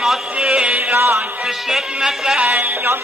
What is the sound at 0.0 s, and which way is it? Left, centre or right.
Music, centre.